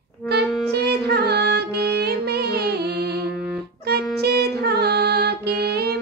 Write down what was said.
कच्चे धागे में, कच्चे धागे।